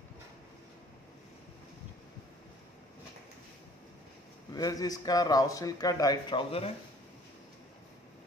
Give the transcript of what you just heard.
Viewers, इसका Rao silk का die trouser है।